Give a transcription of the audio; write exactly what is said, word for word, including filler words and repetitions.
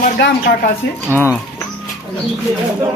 અમારા ગામ કાકા છે. હા.